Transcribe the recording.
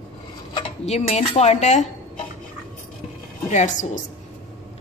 ये main point है red sauce.